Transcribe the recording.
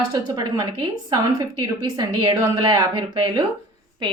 Cost వచ్చేప్పటికి మనకి 750 rupees అండి, 750 రూపాయలు.